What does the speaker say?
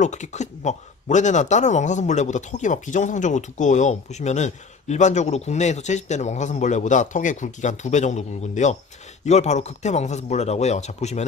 그렇게 막 뭐라 해야 되나, 다른 왕사슴벌레보다 턱이 막 비정상적으로 두꺼워요. 보시면은 일반적으로 국내에서 채집되는 왕사슴벌레보다 턱의 굵기가 한 2배 정도 굵은데요. 이걸 바로 극태 왕사슴벌레라고 해요. 자, 보시면은.